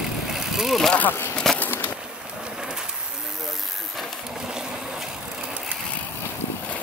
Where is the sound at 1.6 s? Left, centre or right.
Left.